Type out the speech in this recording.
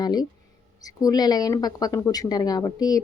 స్కూల్లో ఎలాగైనా పక్క పక్కన కూర్చుంటారు కాబట్టి.